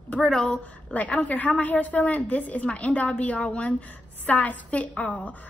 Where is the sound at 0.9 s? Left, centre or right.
Left.